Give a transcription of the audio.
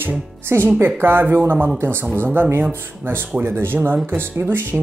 Seja impecável na manutenção dos andamentos, na escolha das dinâmicas e dos timbres.